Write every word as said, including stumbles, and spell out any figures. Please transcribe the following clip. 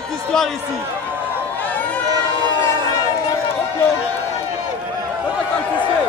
Histoire ici. Ok.